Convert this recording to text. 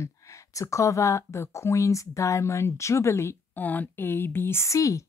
To cover the Queen's Diamond Jubilee on ABC.